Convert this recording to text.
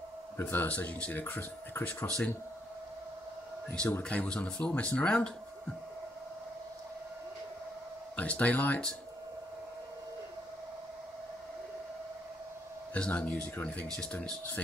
Reverse, as you can see, they're crisscrossing. You see all the cables on the floor messing around. It's daylight. There's no music or anything, it's just doing its thing.